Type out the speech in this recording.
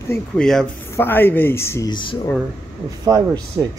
I think we have 5 ACs or 5 or 6.